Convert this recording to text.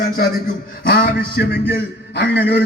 സാധിക്കും. ആവശ്യമെങ്കിൽ അങ്ങനെ ഒരു